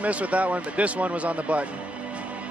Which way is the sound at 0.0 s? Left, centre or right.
Right.